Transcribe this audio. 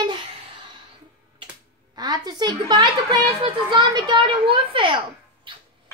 I have to say goodbye to Plants vs. Zombie Garden Warfare.